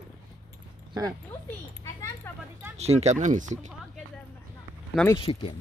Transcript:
Hát. Nyuszi, ez nem szabad, és nem És inkább nem iszik. Na, Miksikém?